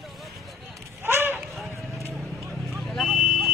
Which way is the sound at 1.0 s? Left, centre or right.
Right.